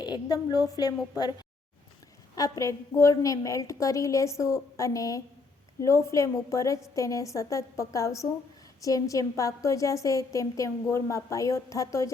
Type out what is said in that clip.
એકદમ લો ફ્લેમ ઉપર આપણે ગોળને મેલ્ટ કરી લેશું અને લો ફ્લેમ ઉપર જ તેને સતત પકાવશું. જેમ જેમ પાકતો જશે તેમ તેમ ગોળમાં પાયો થતો.